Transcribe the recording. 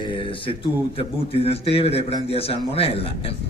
Se tu ti butti nel Tevere prendi la salmonella.